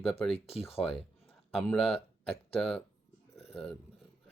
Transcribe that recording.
ব্যাপারে কি হয়, আমরা একটা